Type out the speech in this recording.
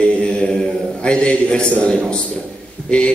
Ha idee diverse dalle nostre. E